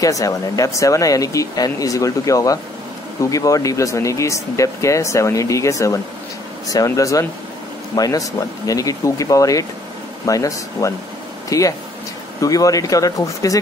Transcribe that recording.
क्या 7 है, डेप्थ 7 है, यानी कि n is equal to क्या होगा, 2 की power d plus 1, यानी कि डेप्थ क्या है 7, ये d के 7, 7 प्लस 1 माइनस 1, यानी कि 2 की पावर 8 माइनस 1, ठीक है। 2 की पावर 8 क्या होता है 256।